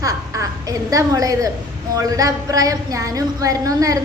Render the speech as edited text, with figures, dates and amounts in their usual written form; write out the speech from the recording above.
എന്താ മോളെ ഇത്? മോളുടെ അഭിപ്രായം ഞാനും വരണമെന്നായിരുന്നു.